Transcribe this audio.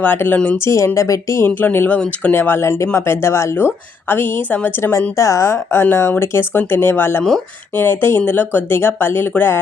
వాటిలో నుంచి ఎండబెట్టి ఇంట్లో నిల్వ ఉంచుకునే వాళ్ళండి మా పెద్దవాళ్ళు. అవి ఈ సంవత్సరం అంతా ఉడికేసుకొని తినేవాళ్ళము. నేనైతే ఇందులో కొద్దిగా పల్లీలు కూడా.